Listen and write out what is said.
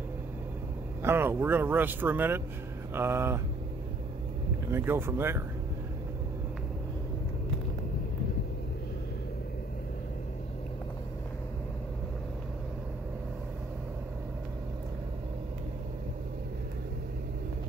I don't know. We're going to rest for a minute and then go from there.